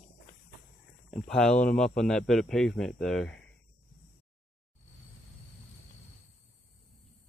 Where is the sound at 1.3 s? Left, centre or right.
Centre.